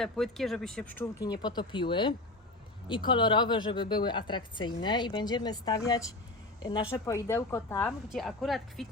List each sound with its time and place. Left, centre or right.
0.0 s a woman's voice: centre